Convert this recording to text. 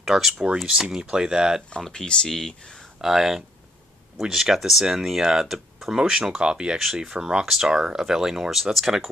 Darkspore, you've seen me play that on the PC. We just got this in the promotional copy actually from Rockstar of LA Noire, so that's kind of